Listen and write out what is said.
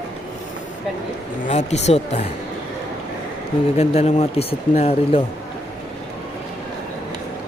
Mga Tissot ah. Ang gaganda ng mga Tissot na relo.